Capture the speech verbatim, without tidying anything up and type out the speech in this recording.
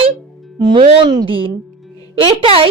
মন দিন, এটাই।